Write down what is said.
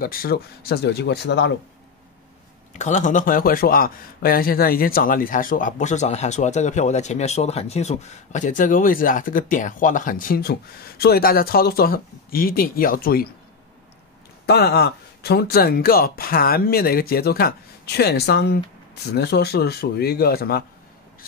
个吃肉，甚至有机会吃到大肉。可能很多朋友会说啊，欧阳先生已经涨了，你才说啊，不是涨了才说，这个票我在前面说的很清楚，而且这个位置啊，这个点画的很清楚，所以大家操作上一定要注意。当然啊，从整个盘面的一个节奏看，券商只能说是属于一个什么？